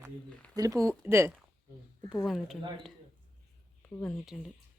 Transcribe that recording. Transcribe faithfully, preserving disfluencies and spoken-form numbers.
ഇതിൽ പൂ, ഇത് പൂ വന്നിട്ടുണ്ട്, പൂ വന്നിട്ടുണ്ട്.